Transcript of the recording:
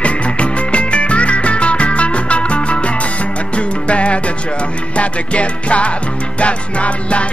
Too bad that you had to get caught. That's not like.